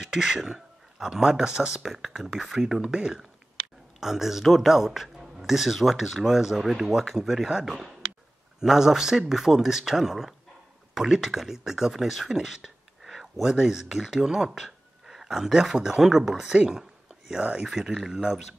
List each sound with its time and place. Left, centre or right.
0.0 s speech: centre
1.9 s speech: centre; by 17.6 s right
17.6 s speech: centre